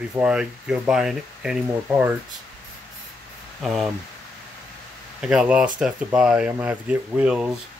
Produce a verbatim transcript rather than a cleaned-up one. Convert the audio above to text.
Before I go buying any more parts. Um, I got a lot of stuff to buy. I'm gonna have to get wheels.